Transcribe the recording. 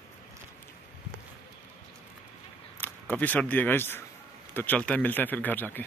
काफ़ी सर्दी है गाइस, तो चलते हैं, मिलते हैं फिर घर जाके।